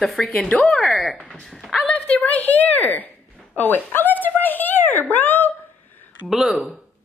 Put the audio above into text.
The freaking door. I left it right here. Oh wait, I left it right here, bro. Blue.